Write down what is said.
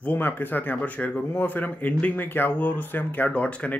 वो मैं आपके साथ यहाँ पर शेयर करूंगा। और फिर हम एंडिंग में क्या हुआ और उससे हम क्या डॉट्स कनेक्ट।